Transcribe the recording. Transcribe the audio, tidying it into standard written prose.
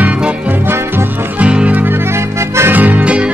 (no speech)